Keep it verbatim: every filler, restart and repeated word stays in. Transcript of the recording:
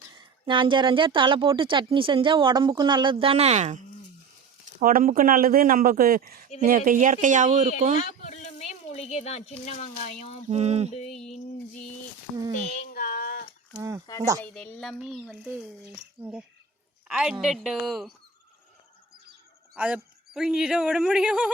நான் அஞ்சாறு அஞ்சாறு தழை போட்டு சட்னி செஞ்சால் உடம்புக்கும் நல்லது தானே? உடம்புக்கும் நல்லது, நமக்கு இயற்கையாகவும் இருக்கும். எல்லா பொருளுமே மூலிகை தான். சின்ன வெங்காயம், பூண்டு, இஞ்சி, தேங்காய், கடலை, இது எல்லாமே வந்து இங்கே. அடடோ, அதை புழிஞ்சிட விட முடியும்.